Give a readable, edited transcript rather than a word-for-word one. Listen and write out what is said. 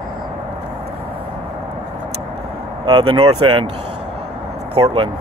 The north end of Portland.